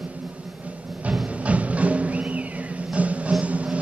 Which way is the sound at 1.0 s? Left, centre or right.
Right.